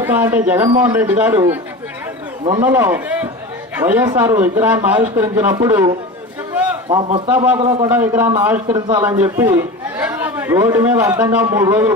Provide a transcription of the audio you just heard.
అంటే జగన్మోహన్ రెడ్డి గారు నున్నలో వైఎస్ఆర్ విగ్రహాన్ని ఆవిష్కరించినప్పుడు మా ముస్తాబాద్లో కూడా విగ్రహాన్ని ఆవిష్కరించాలని చెప్పి రోడ్డు మీద అడ్డంగా 3 రోజులు.